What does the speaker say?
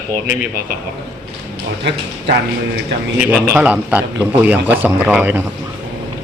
โค้ดไม่มีพศ อ๋อถ้าจานมือจะมี เหรียญข้าวหลามตัดหลวงปู่เอี่ยมก็200นะครับ